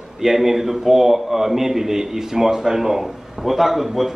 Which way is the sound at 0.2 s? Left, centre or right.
Centre.